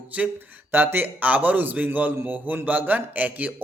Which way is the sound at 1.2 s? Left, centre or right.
Right.